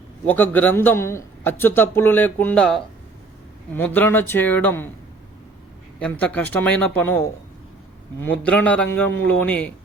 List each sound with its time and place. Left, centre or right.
0.3 s a man's voice: centre
6.0 s speech: centre
8.6 s speech: centre